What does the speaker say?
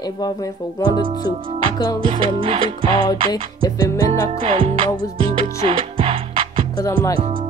Evolving for 1 to 2. I couldn't listen to music all day if it meant I couldn't always be with you. 'Cause I'm like,